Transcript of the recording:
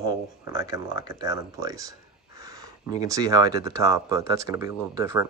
Hole, and I can lock it down in place. And you can see how I did the top, but that's going to be a little different.